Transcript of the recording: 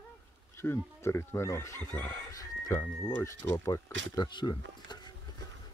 Synttärit menossa täällä. Tää on loistava paikka pitää synttärit.